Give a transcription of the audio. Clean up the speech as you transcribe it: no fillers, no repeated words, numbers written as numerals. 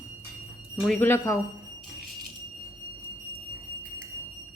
মুড়িগুলো খাও।